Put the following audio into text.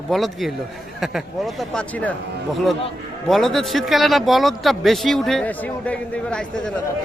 বলদ কি হলো? বলো তো পাচ্ছি না। বলদের শীতকালে না বলদটা বেশি উঠে? বেশি উঠে, কিন্তু এবার আসতেছে না তো।